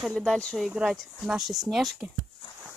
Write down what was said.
Поехали дальше играть в наши снежки.